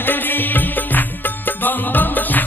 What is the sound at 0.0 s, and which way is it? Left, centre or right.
Music, left.